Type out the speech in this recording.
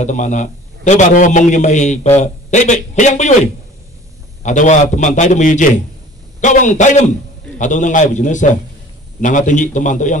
Teman-a, tüopa tüowa mong yemeipe, taipe, hüyangpoi yoi. Hatüowa teman taitam yeje. Kahwang taitam. Hatüo ne ngaipu jingne she. Nange tenyih teman tüoyang.